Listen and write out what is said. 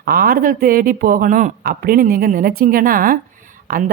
ஆறுதல் தேடி போகணும் அப்படின்னு நீங்கள் நினச்சிங்கன்னா அந்த